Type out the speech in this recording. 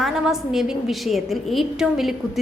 ഷാനവാസ് നെവിൻ വിഷയത്തിൽ ഏറ്റവും വലിയ.